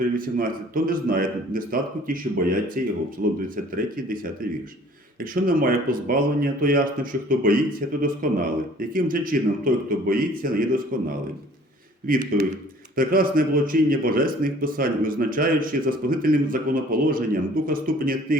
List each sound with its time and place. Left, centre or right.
0.2 s speech: right
5.2 s speech: right
12.0 s speech: right